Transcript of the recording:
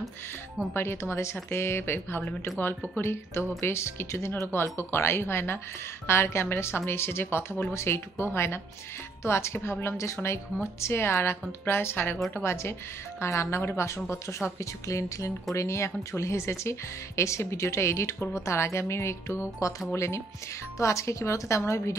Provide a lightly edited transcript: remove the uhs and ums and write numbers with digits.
ঘুম পাড়িয়ে তোমাদের সাথে ভাবলাম একটু গল্প করি। তো বেশ কিছুদিন হলো গল্প করাই হয় না, আর ক্যামেরার সামনে এসে যে কথা বলবো সেইটুকুও হয় না। তো আজকে ভাবলাম যে সোনাই ঘুমোচ্ছে, আর এখন তো প্রায় 11:30 বাজে, আর রান্নাঘরে বাসনপত্র সব কিছু ক্লিন টিলিন করে নিয়ে এখন চলে এসেছি। এসে ভিডিওটা এডিট করব, তার আগে আমি একটু কথা বলে নিই। তো আজকে কী বলতো, তেমন ভিডিও।